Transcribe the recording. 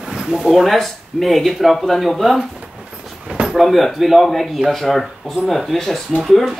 Mot Årnes, meget bra på den jobben. For da møter vi lag, vi er gira sjøl. Og så møter vi Skedsmo Turn.